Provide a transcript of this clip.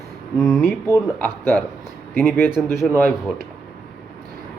নিপুণ আক্তার, তিনি পেয়েছেন 209 ভোট।